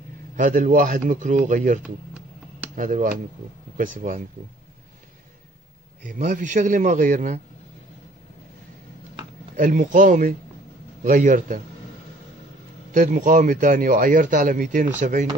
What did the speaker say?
هذا الواحد ميكرو غيرته، هذا الواحد ميكرو، مكثف واحد ميكرو. ما في شغلة ما غيرنا. المقاومة غيرتها، حطيت مقاومة تانية وعيرتها على 270.